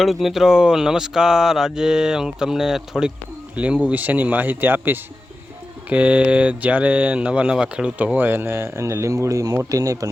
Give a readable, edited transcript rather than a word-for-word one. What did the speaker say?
ખેડૂત મિત્રો નમસ્કાર. આજે હું તમને થોડીક લીંબુ વિશેની માહિતી આપીશ કે જ્યારે નવા નવા ખેડૂતો હોય અને એને લીંબુડી મોટી નહીં પણ